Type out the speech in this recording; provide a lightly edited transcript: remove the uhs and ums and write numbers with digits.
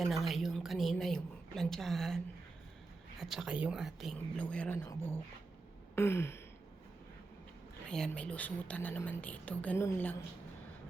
Na nga yung kanina yung plantsahan at saka yung ating bloweran ng buhok. Ayan, may lusutan na naman dito. Ganun lang.